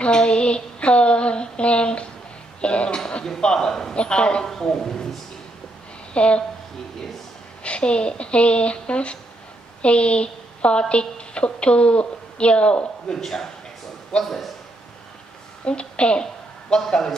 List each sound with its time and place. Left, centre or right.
0.0 s a sound: left
2.6 s cough: left
3.3 s a man's voice: centre
3.9 s speech: left
4.6 s speech: centre
6.1 s speech: left
7.6 s a woman's voice: left
13.2 s a man's voice: centre
15.6 s a woman's voice: left
16.8 s a man's voice: centre